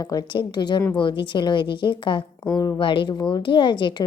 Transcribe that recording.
করছে। দুজন বৌদি ছিল এদিকে, কাকুর বাড়ির বৌদি আর জেঠুর।